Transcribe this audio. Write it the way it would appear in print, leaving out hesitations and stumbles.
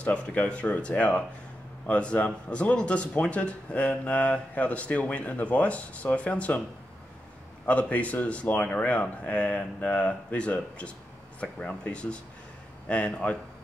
Stuff to go through its hour. I was a little disappointed in how the steel went in the vise, so I found some other pieces lying around, and these are just thick round pieces, and I